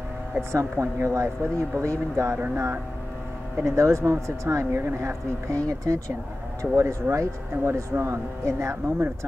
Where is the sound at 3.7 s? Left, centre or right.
Right.